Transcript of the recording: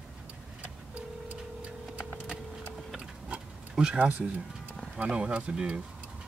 Which house is it? I know what house it is.